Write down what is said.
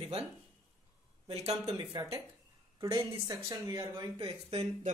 Everyone, welcome to Mifra Tech. Today in this section we are going to explain the